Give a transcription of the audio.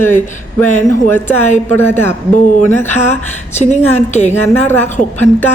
แหวนหัวใจประดับโบนะคะ ชิ้นนี้งานเก๋งานน่ารัก